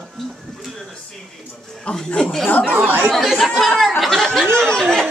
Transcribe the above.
Put it in a CD, my man. Oh, no, not mine. There's a card.